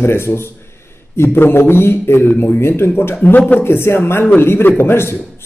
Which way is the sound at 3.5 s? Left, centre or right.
Left.